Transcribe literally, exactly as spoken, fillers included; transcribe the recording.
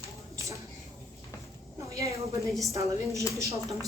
Все. Ну, я його би не дістала, він вже пішов там.